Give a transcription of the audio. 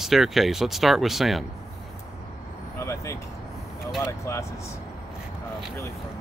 Staircase. Let's start with Sam. I think a lot of classes, really from